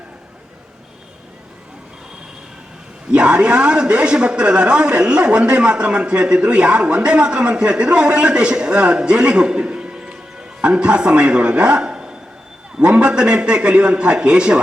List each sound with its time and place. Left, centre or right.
3.1 s a man's voice: centre